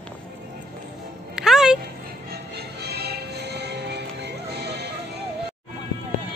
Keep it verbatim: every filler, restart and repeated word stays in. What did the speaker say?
Hi.